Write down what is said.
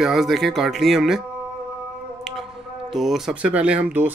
प्याज देखें काट लिए हमने। तो सबसे पहले हम 2